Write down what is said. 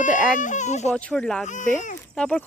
1-2 বছর লাগবে, তারপর।